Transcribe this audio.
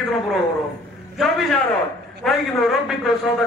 Boro boro. Jobisar oi. Oi hintu ro biggo soda.